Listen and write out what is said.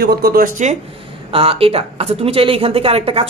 পদ কত আসছে? এটা। আচ্ছা, তুমি চাইলে এখান থেকে আরেকটা কাজ।